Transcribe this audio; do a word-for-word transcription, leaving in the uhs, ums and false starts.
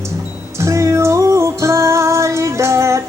พริ้วพรายแดด